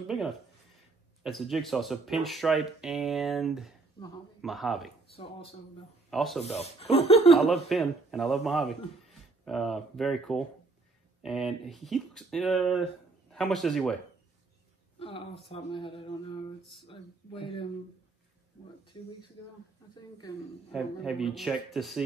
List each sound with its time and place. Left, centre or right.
0.0 s speech: centre
5.1 s speech: centre
6.0 s speech: centre
6.4 s speech: centre
7.4 s speech: centre
15.0 s speech: centre
18.9 s speech: centre
20.7 s speech: centre